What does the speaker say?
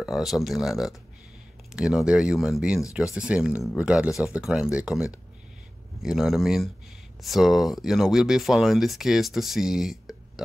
Or something like that. You know, they're human beings just the same, regardless of the crime they commit. You know what I mean? So, you know, we'll be following this case to see.